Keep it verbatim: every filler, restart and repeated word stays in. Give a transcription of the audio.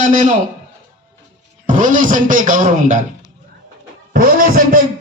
నేను పోలీస్ అంటే గౌరవం ఉండాలి. పోలీస్ అంటే.